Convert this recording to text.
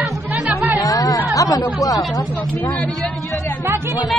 Hapa ndo kwao. Lakini.